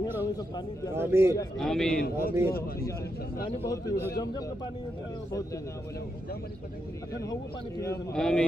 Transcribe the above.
आमीन। आमीन। पानी बहुत पीवे, जमजम के पानी बहुत पीवे, अखन हवो पानी पीवे। आमीन।